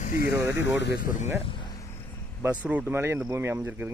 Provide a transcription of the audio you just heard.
120 அடி road base வருங்க. Bus route மேலேயே இந்த பூமி அமைஞ்சிருக்குதுங்க.